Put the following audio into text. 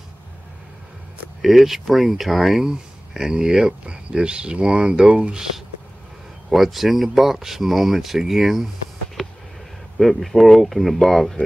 It's springtime, and yep, this is one of those what's in the box moments again. But before I open the box, I